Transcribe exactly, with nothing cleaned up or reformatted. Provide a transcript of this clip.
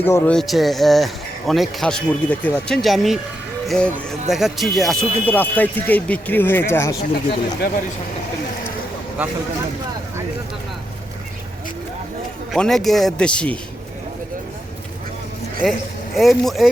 রয়েছে অনেক হাঁস মুরগি দেখতে পাচ্ছেন যে আমি দেখাচ্ছি যে আসলে কিন্তু রাস্তায় থেকেই বিক্রি হয়ে যায় হাঁস মুরগিগুলো। অনেক দেশি। এই।